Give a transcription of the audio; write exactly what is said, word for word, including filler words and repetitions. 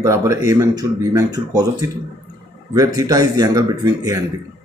बराबर A magnitude B magnitude cos of theta, where theta is the angle between A and B.